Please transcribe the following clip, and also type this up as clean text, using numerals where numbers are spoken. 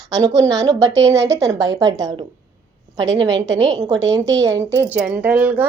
అనుకున్నాను. బట్ ఏంటంటే తను భయపడ్డాడు పడిన వెంటనే. ఇంకోటి ఏంటి అంటే జనరల్గా.